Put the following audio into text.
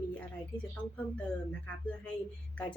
มีอะไรที่จะต้องเพิ่มเติมนะคะ เพื่อให้การ